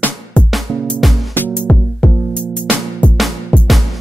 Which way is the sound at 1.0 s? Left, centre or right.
Centre.